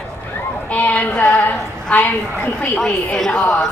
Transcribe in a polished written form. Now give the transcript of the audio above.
And I am completely in awe.